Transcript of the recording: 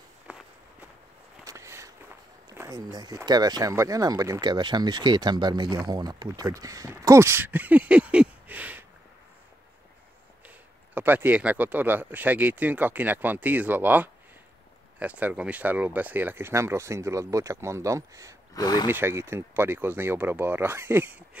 Mindenki kevesen vagy, nem vagyunk kevesen, és két ember még jön hónap, úgyhogy kus! A Petiéknek ott oda segítünk, akinek van 10 lova, Esztergomistáról beszélek, és nem rossz indulatból, csak mondom, hogy azért mi segítünk parikozni jobbra-balra.